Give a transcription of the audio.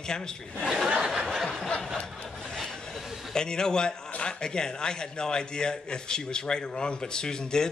Chemistry. And you know what? Again, I had no idea if she was right or wrong, but Susan did.